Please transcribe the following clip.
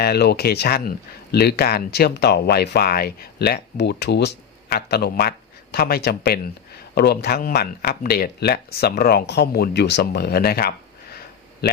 Location หรือการเชื่อมต่อ Wi-Fi และบลูทูธอัตโนมัติ ถ้าไม่จำเป็น รวมทั้งหมั่นอัปเดตและสำรองข้อมูลอยู่เสมอนะครับ และ